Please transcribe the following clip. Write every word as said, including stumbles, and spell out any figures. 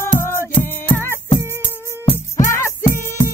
Así, así.